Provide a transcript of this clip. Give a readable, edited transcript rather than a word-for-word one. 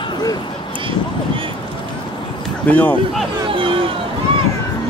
Mais non.